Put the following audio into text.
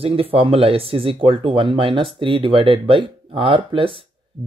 Using the formula S is equal to 1 minus 3 divided by R plus